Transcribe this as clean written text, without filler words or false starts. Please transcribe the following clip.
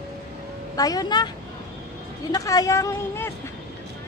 Tayo na. Hindi na kaya ang init.